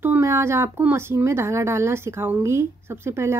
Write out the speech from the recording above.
तो मैं आज आपको मशीन में धागा डालना सिखाऊंगी। सबसे पहले।